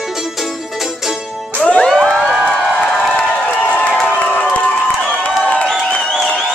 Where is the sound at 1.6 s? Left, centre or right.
Left.